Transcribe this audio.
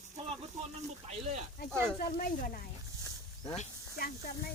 เพราะว่าเขาทอนมันบ่ไปเลยอ่ะ อาจารย์สมัยก็ไหน ฮะ อาจารย์สมัย